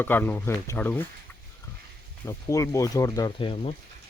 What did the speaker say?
પ્રકારનું છે ઝાડવું અને ફૂલ બહુ જોરદાર છે એમાં.